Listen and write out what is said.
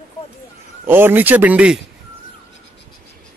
और नीचे भिंडी।